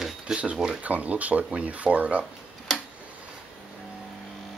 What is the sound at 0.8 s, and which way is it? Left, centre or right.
Speech, right.